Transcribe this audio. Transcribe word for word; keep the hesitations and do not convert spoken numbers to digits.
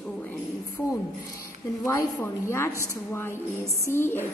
O N E, phone. Then Y for yacht, Y A C H.